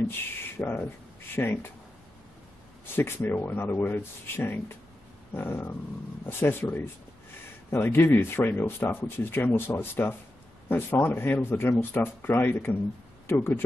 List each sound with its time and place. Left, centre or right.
0.6 s speech: left
3.0 s speech: left
7.7 s speech: left